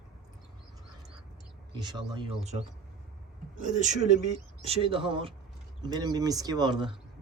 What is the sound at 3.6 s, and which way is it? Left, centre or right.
Speech, right.